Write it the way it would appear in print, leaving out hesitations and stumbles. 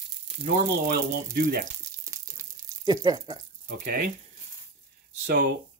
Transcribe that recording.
Normal oil won't do that. Okay? So